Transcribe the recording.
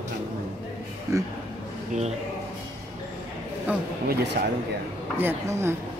Ừ. Chưa. Ồ. Có dịch sợi luôn kìa. Dệt luôn hả?